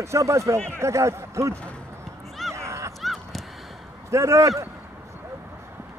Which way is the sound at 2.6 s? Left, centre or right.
Right.